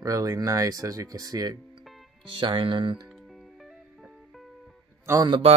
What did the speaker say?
Really nice, as you can see it shining. On the